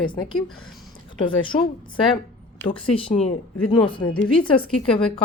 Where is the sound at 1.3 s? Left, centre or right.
Centre.